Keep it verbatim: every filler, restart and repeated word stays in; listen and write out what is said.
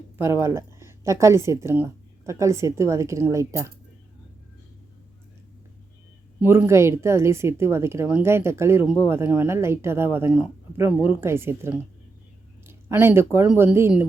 பரவாயில்ல. தக்காளி சேர்த்துருங்க. தக்காளி சேர்த்து வதக்கிடுங்க லைட்டாக. முருங்காய் எடுத்து அதிலே சேர்த்து வதக்கிடுங்க. வெங்காயம் தக்காளி ரொம்ப வதங்க வேணாம், லைட்டாக தான் வதங்கணும். அப்புறம் முருங்காய் சேர்த்துருங்க. ஆனால் இந்த குழம்பு வந்து இந்த.